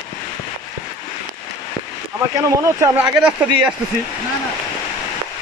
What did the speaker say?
আমার কেন মনে হচ্ছে আমরা আগের রাস্তা দিয়ে আসতেছি। না না।